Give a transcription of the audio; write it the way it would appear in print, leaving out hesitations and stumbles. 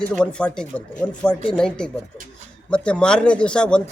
ಇದು 140ಗೆ ಬಂತು, 140 90ಗೆ ಬಂತು. ಮತ್ತು ಮಾರನೇ ದಿವಸ ಒನ್.